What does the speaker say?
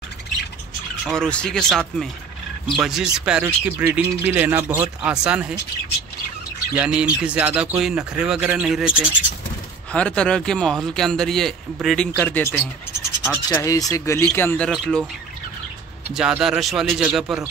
और उसी के साथ में बजीज पैरोट की ब्रीडिंग भी लेना बहुत आसान है, यानी इनकी ज़्यादा कोई नखरे वगैरह नहीं रहते। हर तरह के माहौल के अंदर ये ब्रीडिंग कर देते हैं। आप चाहे इसे गली के अंदर रख लो, ज़्यादा रश वाली जगह पर।